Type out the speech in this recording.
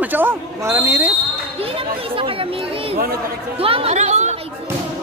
Siya oh, mga Ramirez. Di na mo isa ka Ramirez. Duha mo na sila kay.